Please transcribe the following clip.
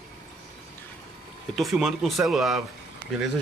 Eu tô filmando com o celular, beleza,